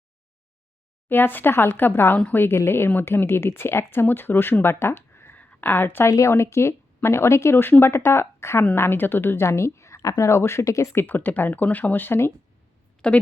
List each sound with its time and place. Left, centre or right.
1.0 s speech: left
5.4 s speech: left
11.0 s speech: left
13.0 s a woman's voice: centre